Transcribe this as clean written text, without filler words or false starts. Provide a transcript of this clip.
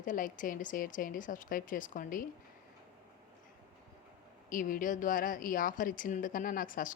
Like చేయండి, share చేయండి, subscribe చేసుకోండి. ఈ వీడియో ద్వారా ఈ ఆఫర్ ఇచ్చినందుకన్నా నాకు.